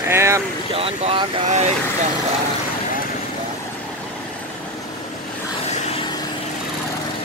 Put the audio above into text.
Em cho anh qua đây, cho anh qua.